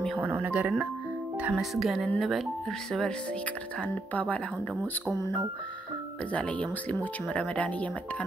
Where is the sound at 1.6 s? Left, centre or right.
Centre.